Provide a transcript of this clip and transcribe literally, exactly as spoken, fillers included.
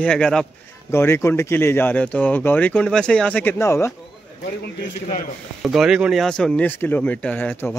अगर आप गौरीकुंड के लिए जा रहे हो तो गौरीकुंड वैसे यहाँ से कितना होगा? गौरीकुंड यहाँ से उन्नीस किलोमीटर है। तो।